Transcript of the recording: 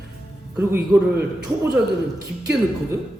그리고 이거를 초보자들은 깊게 넣거든?